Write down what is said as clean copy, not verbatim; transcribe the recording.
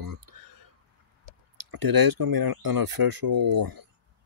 Today is going to be an unofficial.